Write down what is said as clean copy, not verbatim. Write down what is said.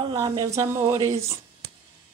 Olá, meus amores.